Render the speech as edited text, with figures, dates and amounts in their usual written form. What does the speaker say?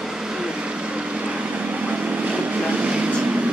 (no speech)